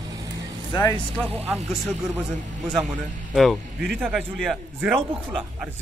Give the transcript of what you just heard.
जाय सिख्लाखौ आं गोसो गोरबोजों मोजां मोनो, औ बिनि थाखाय जुलिया जेरावबो खुला आरो।